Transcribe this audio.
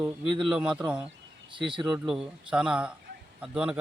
వీధుల్లో మాత్రం సీసీ రోడ్లు చాలా అధ్వానకరంగా.